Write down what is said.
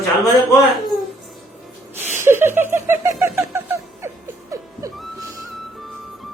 চাল ভাজা কয়।